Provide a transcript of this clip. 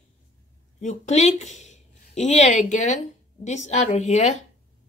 You click here again, this arrow here.